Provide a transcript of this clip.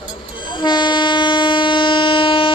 (no speech)